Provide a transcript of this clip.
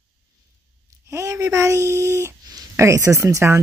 Hey everybody! Okay, so since Valentine's